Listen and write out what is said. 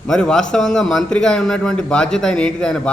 మరి వాస్తవంగా మంత్రిగా ఉన్నటువంటి బాధ్యత ఆయన ఏంటిది? ఆయన